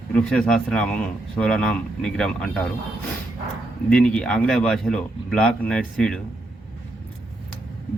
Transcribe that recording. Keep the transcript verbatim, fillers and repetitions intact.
వృక్ష శాస్త్రనామము సోలనాం నిగ్రమ్ అంటారు. దీనికి ఆంగ్ల భాషలో black night seed.